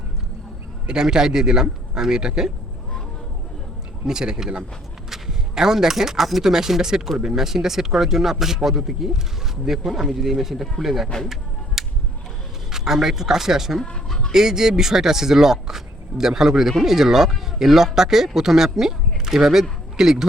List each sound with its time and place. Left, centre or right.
0.9 s speech: centre
4.0 s speech: centre
5.0 s speech: centre
11.3 s music: centre
12.7 s speech: centre